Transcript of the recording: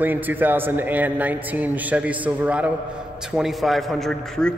Clean 2019 Chevy Silverado 2500 Crew